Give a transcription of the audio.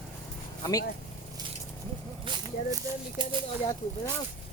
อามิก แกเดินเดินแกเดินเอายาสูบไปแล้ว